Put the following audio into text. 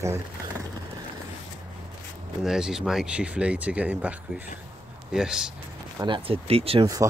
Okay. And there's his makeshift lead to get him back with. Yes, I had to ditch and fuck.